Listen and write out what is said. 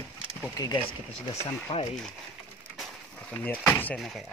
Oke guys, kita sudah sampai. Kita akan lihat sana kayak.